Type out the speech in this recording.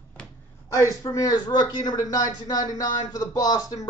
Ice Premier's rookie number to 1999 for the Boston.